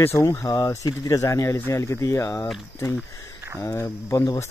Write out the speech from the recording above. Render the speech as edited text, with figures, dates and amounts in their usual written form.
छौँ सिटीतिर जाने अहिले चाहिँ अलिकति चाहिँ बन्दोबस्त।